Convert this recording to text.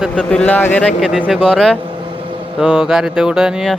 তুললে আগে রেখে দিছে ঘরে, তো গাড়িতে উঠে নিয়ে।